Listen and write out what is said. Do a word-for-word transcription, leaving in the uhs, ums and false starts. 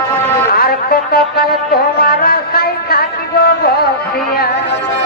আর কতকাল তোমার আশায় থাকিব বসিয়া।